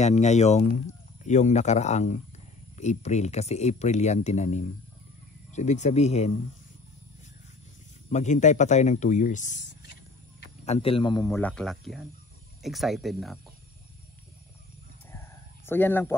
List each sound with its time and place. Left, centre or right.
0.0 s speech: centre
8.1 s speech: centre
15.1 s a sound: centre